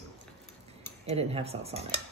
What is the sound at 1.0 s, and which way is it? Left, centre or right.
Cutlery, centre.